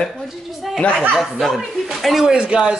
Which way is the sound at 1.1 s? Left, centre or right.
Centre.